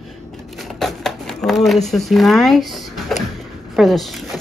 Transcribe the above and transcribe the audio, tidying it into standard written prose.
Oh, this is nice for this.